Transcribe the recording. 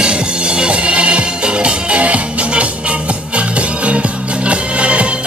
(no speech)